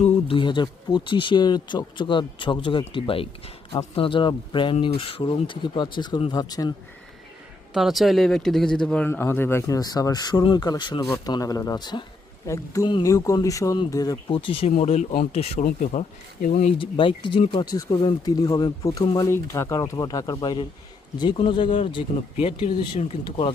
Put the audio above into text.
2025-এর চকচকা ঝকঝকা একটি বাইক। আপনারা যারা brand new showroom থেকে পারচেস করবেন ভাবছেন, তারা চাইলে এই বাইকটি দেখে যেতে পারেন। আমাদের বাইক নিয়ে সাভার শোরুমের কালেকশনে বর্তমানে অ্যাভেলেবেল আছে। একদম new condition, 2025-এর model, on test showroom paper. এবং এই বাইকটি যিনি পারচেস করবেন, তিনি হবেন প্রথম মালিক। ঢাকার অথবা ঢাকার বাইরের যে কোনো জায়গার যে কোনো বিআরটি রেজিস্ট্রেশন কিন্তু করা।